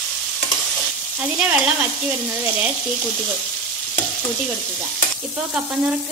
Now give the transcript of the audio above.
അതിലെ വെള്ളം വറ്റി വരുന്നത് വരെ തീ കൂട്ടി കൊടുക്കുക. ഇപ്പോൾ കപ്പ നുറുക്ക്.